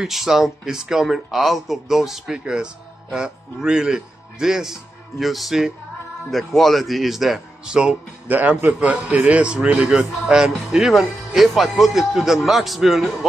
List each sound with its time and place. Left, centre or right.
0.0 s a man's voice: centre